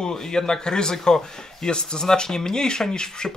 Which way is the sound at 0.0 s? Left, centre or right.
Centre.